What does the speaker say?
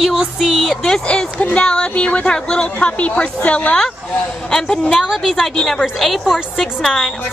You will see this is Penelope with her little puppy Priscilla. And Penelope's ID number is A469.